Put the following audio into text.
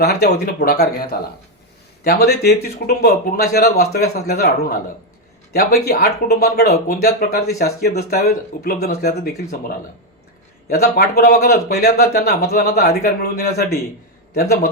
प्रहारच्या वतीनं पुढाकार घेण्यात आला. त्यामध्ये 33 कुटुंब पूर्णा शहरात वास्तव्यास असल्याचं आढळून आलं. त्यापैकी 8 कुटुंबांकडे कोणत्याच प्रकारचे शासकीय दस्तावेज उपलब्ध नसल्याचं देखील समोर आलं. याचा पाठपुरावा करत पहिल्यांदा त्यांना मतदानाचा अधिकार मिळवून देण्यासाठी त्यांचं